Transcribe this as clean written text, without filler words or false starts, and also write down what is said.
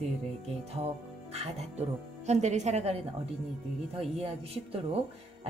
더 가닿도록, 현대를 살아가는 어린이들이 더 이해하기 쉽도록.